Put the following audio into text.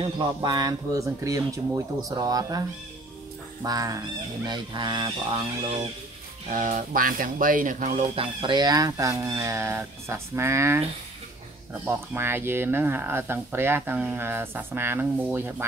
ធ្លាប់បានធ្វើសង្គ្រាមជាមួយទសរដ្ឋណាបាទមានន័យថាព្រះអង្គលោកបានទាំង3នៅក្នុងលោកទាំងព្រះទាំងសាសនារបស់ខ្មែរយើងហ្នឹងហើយទាំងព្រះទាំងសាសនាហ្នឹងមួយហើយ។